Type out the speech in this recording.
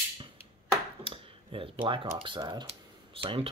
is black oxide, same